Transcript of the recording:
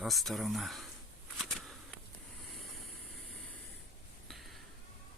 Та сторона.